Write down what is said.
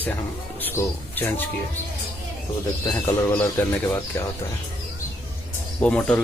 से हम उसको चेंज किए, तो देखते हैं कलर वलर करने के बाद क्या होता है। वो मोटर।